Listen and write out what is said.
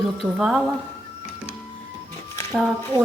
Готувала. Так,